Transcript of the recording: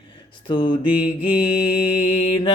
സ്തുതിഗീതം.